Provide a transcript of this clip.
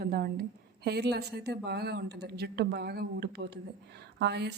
చూద్దామండి. Hair loss అయితే బాగా ఉంటుంది, జుట్టు బాగా ఊడిపోతుంది. ఆయాస.